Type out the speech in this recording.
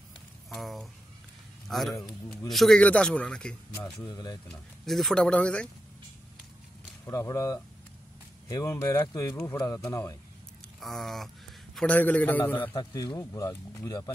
ও, আর শুকিয়ে গেলে তো আসবো না নাকি? না, শুকিয়ে গেলে আইতো না। যদি ফোটা ফোটা হয়ে যায়? ফোটা ফোটা হেবন বাইরে রাখতে হইব, ফোটা যাতে না হয়। ফোটা হয়ে গেলে এটা থাকতে হইব, ঘুরা।